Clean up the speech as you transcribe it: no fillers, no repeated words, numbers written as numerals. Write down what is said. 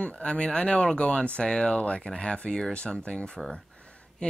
I mean, I know it'll go on sale like in a half a year or something for, you